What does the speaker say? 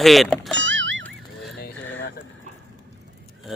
Head.